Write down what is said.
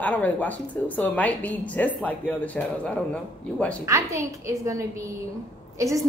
I don't really watch YouTube, so it might be just like the other channels. I don't know. You watch YouTube. I think it's gonna be, it's just.